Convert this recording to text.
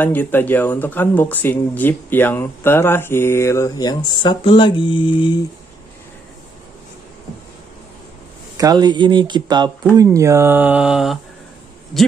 Lanjut aja untuk unboxing Jeep yang terakhir, yang satu lagi. Kali ini kita punya Jeep.